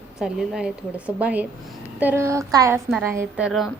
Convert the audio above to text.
चाललेलो आहे थोडंसं बाहेर. तर काय असणार आहे तर.